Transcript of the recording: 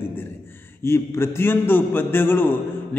ಇದ್ದೀರಿ. ಈ ಪ್ರತಿಯೊಂದು ಪದ್ಯಗಳು.